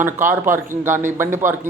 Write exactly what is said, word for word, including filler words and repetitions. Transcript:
మన car parking కానీ బండి పార్కింగ్.